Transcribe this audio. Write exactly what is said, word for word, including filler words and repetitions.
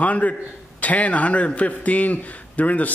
hundred ten, a hundred fifteen during the